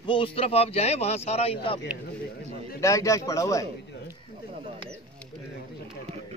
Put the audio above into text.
वो उस तरफ आप जाएं, वहाँ सारा इनका डैश डैश पड़ा हुआ है।